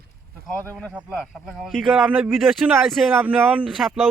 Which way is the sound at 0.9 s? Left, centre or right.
Centre.